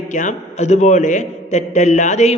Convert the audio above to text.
അതുപോലെ തെറ്റല്ലാതെയും.